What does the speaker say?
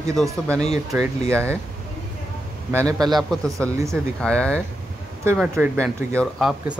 कि दोस्तों मैंने ये ट्रेड लिया है, मैंने पहले आपको तसल्ली से दिखाया है, फिर मैं ट्रेड में एंट्री किया और आपके।